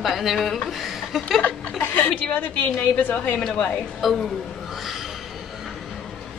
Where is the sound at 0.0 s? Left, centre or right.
Centre.